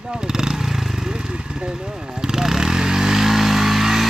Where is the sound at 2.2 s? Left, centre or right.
Centre.